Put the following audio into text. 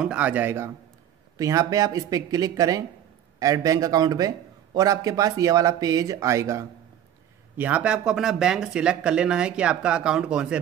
आ जाएगा। तो यहाँ पे आप इस पर क्लिक करें add bank account पे और आपके पास ये वाला पेज आएगा। यहाँ पे आपको अपना बैंक सिलेक्ट कर लेना है कि आपका अकाउंट कौन से।